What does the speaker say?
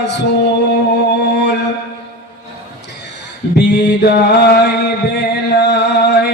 রাসূল। বিদায় বেলায়।